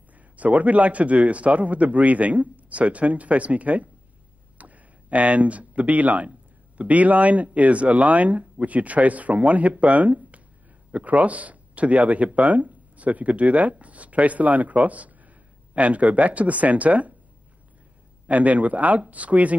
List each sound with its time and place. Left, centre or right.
0.4 s speech: right
18.2 s speech: right